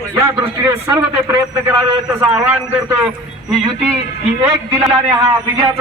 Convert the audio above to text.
या दृष्टीने सर्व ते प्रयत्न करावे तसं आवाहन करतो. ही युती ही एक दिलाने हा विजयाचा.